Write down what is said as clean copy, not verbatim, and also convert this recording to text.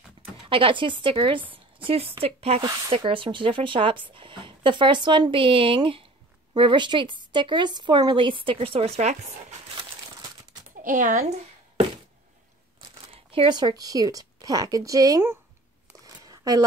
I got two stickers, two packets of stickers from two different shops. The first one being River Street Stickers, formerly Sticker Source Rex. And here's her cute packaging. I love